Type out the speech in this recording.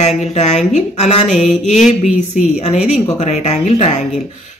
Angle triangle, అలానే ABC అనేది ఇంకొక right angle triangle.